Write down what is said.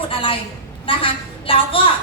ดอะไรนะคะ เราก็